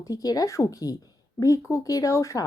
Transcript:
পথিকেরা সুখী, ভিক্ষুকেরাও।